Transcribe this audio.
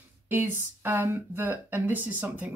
Is that, and this is something